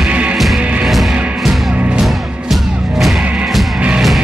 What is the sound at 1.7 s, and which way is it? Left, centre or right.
Music, centre.